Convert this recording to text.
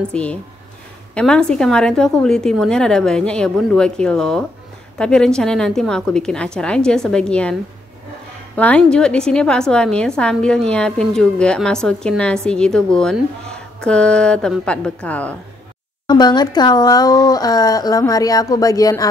Sih. Emang sih kemarin tuh aku beli timunnya rada banyak ya Bun, 2 kilo. Tapi rencananya nanti mau aku bikin acar aja sebagian. Lanjut di sini Pak suami sambil nyiapin juga masukin nasi gitu Bun ke tempat bekal. Banget kalau lemari aku bagian.